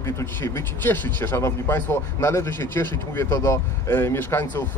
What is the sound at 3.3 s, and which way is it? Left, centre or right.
Speech, left.